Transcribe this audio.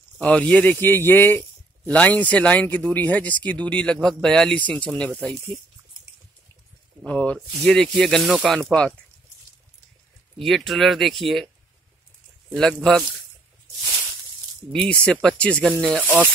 और ये देखिए, ये लाइन से लाइन की दूरी है, जिसकी दूरी लगभग 42 इंच हमने बताई थी। और ये देखिए गन्नों का अनुपात, ये ट्रेलर देखिए लगभग 20 से 25 गन्ने।